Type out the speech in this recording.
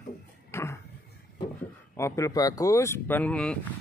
Mobil bagus, ban.